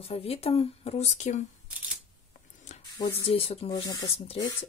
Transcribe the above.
Алфавитом русским. Вот здесь вот можно посмотреть.